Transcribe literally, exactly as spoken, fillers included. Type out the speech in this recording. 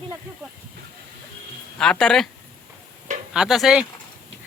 दिला फेकून. आता रे, आता सही.